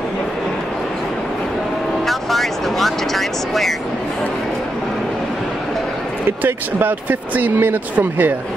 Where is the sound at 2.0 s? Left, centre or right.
Centre.